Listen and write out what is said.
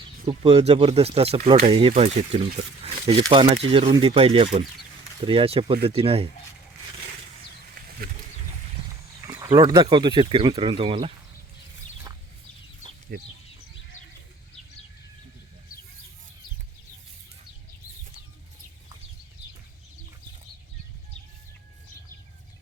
खूप जबरदस्त असा प्लॉट आहे. हे पहा शेतकरी मित्र, त्याची पानाची जर रुंदी पाहिली आपण तर या अशा पद्धतीने आहे. प्लॉट दाखवतो शेतकरी मित्रांनो तुम्हाला. हे पहा.